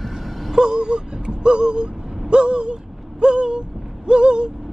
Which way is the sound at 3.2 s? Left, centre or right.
Right.